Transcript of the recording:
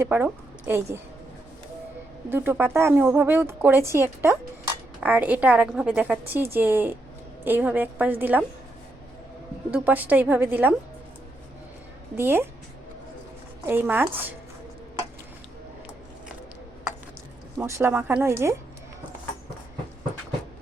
পারো। এই যে দুটো পাতা আমি ওভাবেও করেছি একটা, আর এটা আরেকভাবে দেখাচ্ছি যে এইভাবে এক পাশ দিলাম, দুপাশটা এইভাবে দিলাম, দিয়ে এই মাছ মশলা মাখানো এই যে।